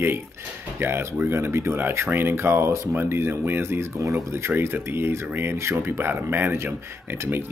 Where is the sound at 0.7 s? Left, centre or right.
Right.